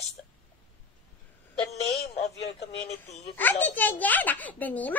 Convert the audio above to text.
The name of your community you belong Okay, Teacher Jeda, the name